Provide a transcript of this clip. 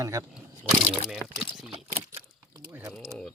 นั่นครับ โอ้ยแม่ครับ เป๊ปซี่ โอ้ยครับ โอ้